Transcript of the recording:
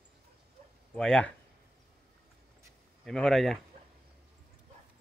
O allá. Es mejor allá.